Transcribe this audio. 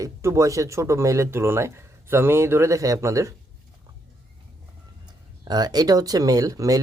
একটু বয়সে ছোট মেলের তুলনায়। তো আমি ধরে দেখাই আপনাদের। এটা হচ্ছে মেল।